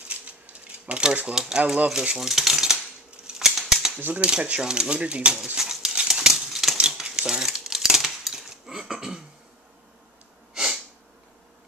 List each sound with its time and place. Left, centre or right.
0.1 s typewriter: right
2.1 s speech: centre
3.1 s scissors: centre
3.4 s typewriter: centre
4.1 s speech: centre
5.6 s pigeon: centre
5.9 s a sound: centre
6.8 s cutlery: centre
10.5 s sneeze: centre